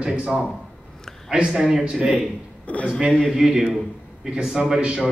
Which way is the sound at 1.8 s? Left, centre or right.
Centre.